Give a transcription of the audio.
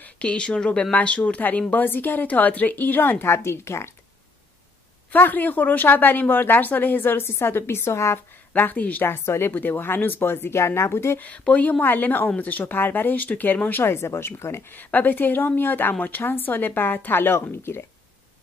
که ایشون رو به مشهورترین بازیگر تئاتر ایران تبدیل کرد. فخری خوروش اولین بار در سال 1327 وقتی 18 ساله بوده و هنوز بازیگر نبوده با یه معلم آموزش و پرورش تو کرمانشاه ازدواج می‌کنه و به تهران میاد، اما چند سال بعد طلاق می‌گیره.